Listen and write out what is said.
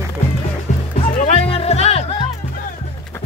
¡No lo vayan a enredar!